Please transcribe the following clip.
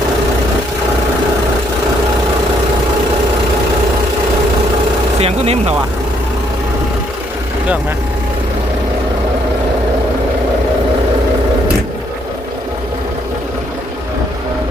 เสียงก็นิ่มเถอะวะ เครื่องไหม